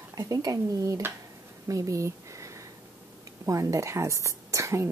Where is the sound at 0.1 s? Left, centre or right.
Right.